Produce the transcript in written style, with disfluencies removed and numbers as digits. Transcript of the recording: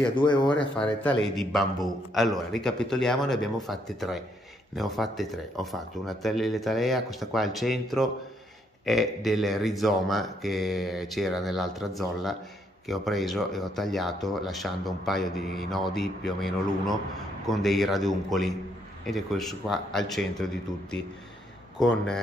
2 ore a fare talee di bambù. Allora, ricapitoliamo, ne abbiamo fatte tre. Ne ho fatte tre. Ho fatto una talea, questa qua al centro è del rizoma che c'era nell'altra zolla, che ho preso e ho tagliato lasciando un paio di nodi più o meno l'uno con dei raduncoli, ed è questo qua al centro di tutti, con